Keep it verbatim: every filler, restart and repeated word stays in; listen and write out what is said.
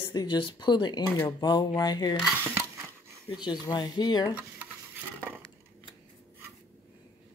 Just put it in your bowl right here, which is right here.